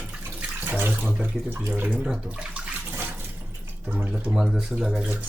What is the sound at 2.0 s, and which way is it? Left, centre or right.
Speech, centre.